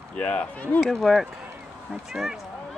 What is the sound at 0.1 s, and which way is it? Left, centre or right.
Speech, centre.